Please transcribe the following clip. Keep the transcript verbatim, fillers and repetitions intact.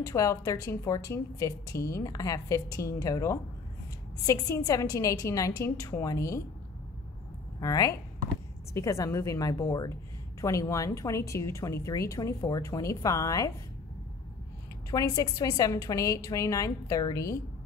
twelve, thirteen, fourteen, fifteen. I have fifteen total. sixteen, seventeen, eighteen, nineteen, twenty. All right. It's because I'm moving my board. twenty-one, twenty-two, twenty-three, twenty-four, twenty-five, twenty-six, twenty-seven, twenty-eight, twenty-nine, thirty.